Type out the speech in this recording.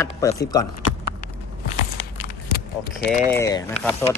เปิดซิปก่อน โอเคนะครับโทษ